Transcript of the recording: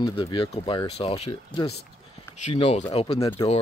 Into the vehicle by herself. She knows. I open that door.